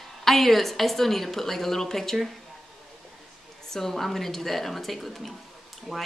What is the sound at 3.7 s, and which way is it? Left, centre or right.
Speech, centre.